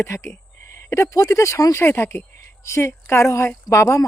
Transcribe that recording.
থাকে, এটা প্রতিটা সংসারে থাকে। সে কারো হয় বাবা মা।